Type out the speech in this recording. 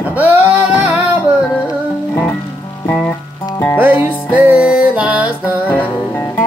Alberta, Alberta, where you stay last night?